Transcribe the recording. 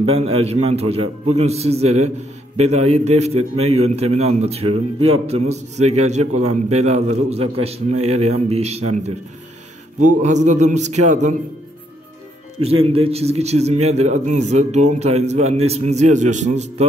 Ben Ercüment Hoca. Bugün sizlere belayı defnetme yöntemini anlatıyorum. Bu yaptığımız size gelecek olan belaları uzaklaştırmaya yarayan bir işlemdir. Bu hazırladığımız kağıdın üzerinde çizgi çizim yerleri adınızı, doğum tarihinizi ve anne isminizi yazıyorsunuz. Daha